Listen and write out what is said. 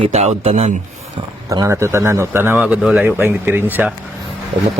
Itaod tanan. Oh, tangan na to tanan, no. Tanawa gud, oh, layo kayong diferensya.